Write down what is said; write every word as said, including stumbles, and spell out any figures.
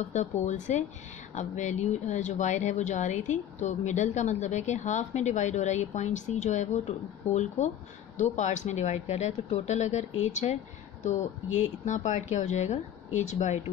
Of the pole से अब value जो वायर है वो जा रही थी, तो मिडल का मतलब है कि हाफ में डिवाइड हो रहा है। ये पॉइंट सी जो है वो पोल को दो पार्ट्स में डिवाइड कर रहा है। तो टोटल अगर एच है तो ये इतना पार्ट क्या हो जाएगा, H by two.